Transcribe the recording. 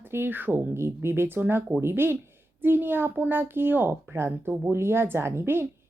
সঙ্গীত বিবেচনা করিবেন, যিনি আপনাকে অভ্রান্ত বলিয়া জানিবেন।